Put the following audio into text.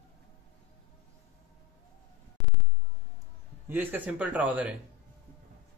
ये इसका simple trouser है।